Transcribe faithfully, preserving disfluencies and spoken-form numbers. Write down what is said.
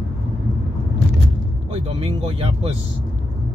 Hoy domingo ya pues.